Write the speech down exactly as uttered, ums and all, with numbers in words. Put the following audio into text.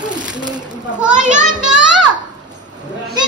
खोलो तो।